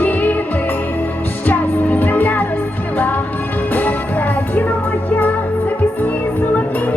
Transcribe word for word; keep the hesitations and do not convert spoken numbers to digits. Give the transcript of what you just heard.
В щасті земля розцвіла. Україна моя, це пісні солов'їні.